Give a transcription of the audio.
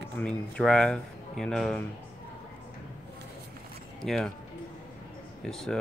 I mean drive, and yeah, it's